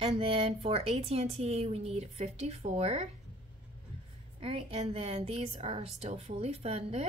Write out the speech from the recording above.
And then for AT&T, we need 54. All right, and then these are still fully funded.